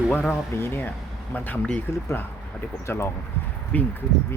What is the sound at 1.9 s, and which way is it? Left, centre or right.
Speech, left.